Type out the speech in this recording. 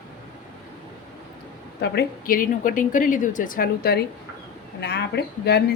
તો આપણે કેરીનું કટિંગ કરી લીધું છે, છાલ ઉતારી, અને આ આપણે ગાર્નિશ.